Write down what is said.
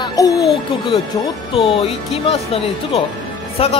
おお、ちょっと行きましたね。ちょっと下が